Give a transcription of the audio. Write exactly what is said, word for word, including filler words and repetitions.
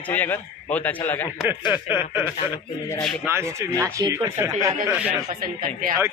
चिड़ियाघर बहुत अच्छा लगा। Nice to meet you. Cricket सबसे ज्यादा पसंद करते हैं।